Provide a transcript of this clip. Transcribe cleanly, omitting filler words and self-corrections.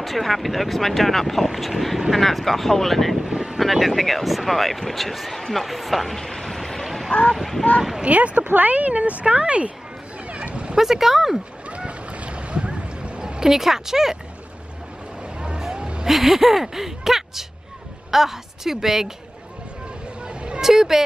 Too happy though, because my donut popped and now it's got a hole in it and I don't think it'll survive, which is not fun. Yes, the plane in the sky. Where's it gone? Can you catch it? Catch! Oh, it's too big. Too big.